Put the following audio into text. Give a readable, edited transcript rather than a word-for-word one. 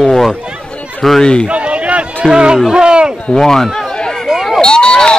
4, 3, 2, 1.